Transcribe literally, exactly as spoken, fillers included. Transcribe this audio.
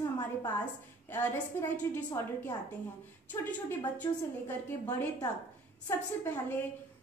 हमारे पास respiratory disorder के आते हैं, छोटे छोटे बच्चों से लेकर के बड़े तक। सबसे पहले।